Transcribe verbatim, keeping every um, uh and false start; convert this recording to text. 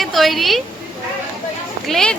তৈরি ক্লে।